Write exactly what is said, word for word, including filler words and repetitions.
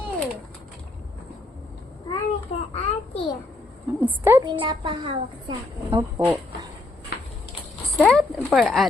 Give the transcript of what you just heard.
Mami, kay ate. Is that? Pinapahawak sa akin. Opo. Is that for.